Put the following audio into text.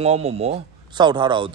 ကောင်းမွန်မွန်စောက်ထားတာကို။